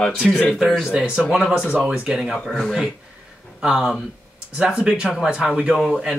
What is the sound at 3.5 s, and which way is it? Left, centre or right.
Speech, centre.